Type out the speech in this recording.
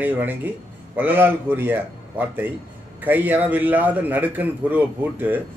வணங்கி வள்ளலால் கூறிய வார்த்தை, கையறவில்லாத நடுக்கன் புருவ பூட்டு.